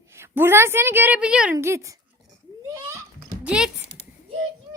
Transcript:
Buradan seni görebiliyorum, git. Ne? Git.